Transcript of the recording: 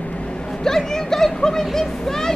Don't you go coming this way!